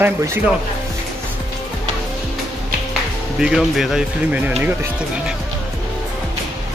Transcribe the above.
Time भइसक्यो। विक्रम भेदा यो film हेर्ने भनेको त्यस्तै भएन।